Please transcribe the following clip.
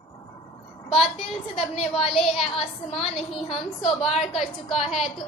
बातिल से दबने वाले ए आसमां नहीं हम, 100 बार कर चुका है तू।